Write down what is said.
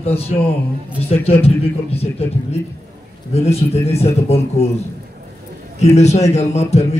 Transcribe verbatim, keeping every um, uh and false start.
Attention du secteur privé comme du secteur public, venez soutenir cette bonne cause. Qu'il me soit également permis.